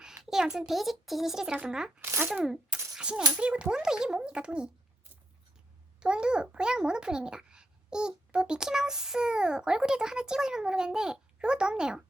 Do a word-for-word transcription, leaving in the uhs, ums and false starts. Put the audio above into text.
이게 아무튼 베이직 디즈니 시리즈라 그런가? 아, 좀 아쉽네요. 그리고 돈도 이게 뭡니까, 돈이. 돈도 그냥 모노폴리입니다. 이 뭐 미키마우스 얼굴에도 하나 찍어주면 모르겠는데 그것도 없네요.